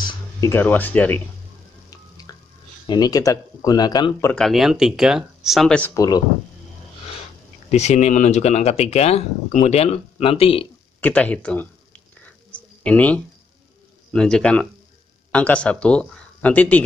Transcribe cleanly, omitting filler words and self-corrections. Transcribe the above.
3 ruas jari. Ini kita gunakan perkalian 3 sampai 10. Di sini menunjukkan angka 3, kemudian nanti kita hitung. Ini menunjukkan angka 1, nanti 3.